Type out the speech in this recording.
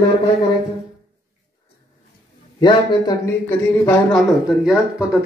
काय करायचं? या मेथडनी कधी बी बाहेर आलं तर याच पद्धती.